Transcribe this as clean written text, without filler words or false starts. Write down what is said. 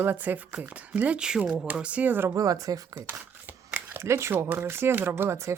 Цей вкид? Для чого Росія зробила цей вкид? Для чого Росія зробила цей